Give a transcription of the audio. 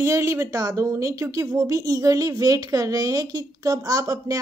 Clearly बता दो उन्हें, क्योंकि वो भी ईगरली वेट कर रहे हैं कि कब आप अपने।